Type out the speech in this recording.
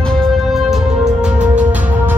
(no speech)